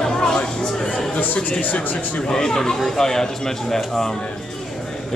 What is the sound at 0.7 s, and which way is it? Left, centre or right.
Speech, centre.